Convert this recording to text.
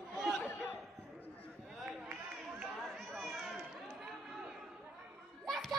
Let's go!